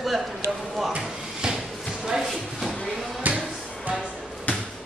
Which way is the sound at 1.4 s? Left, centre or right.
Centre.